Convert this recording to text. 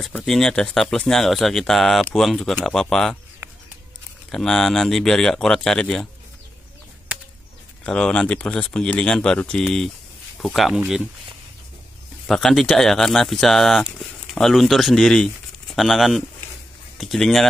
Seperti ini ada staplesnya, nggak usah kita buang juga nggak apa-apa, karena nanti biar nggak korat karit ya. Kalau nanti proses penggilingan baru dibuka mungkin, bahkan tidak ya, karena bisa luntur sendiri, karena kan digilingnya.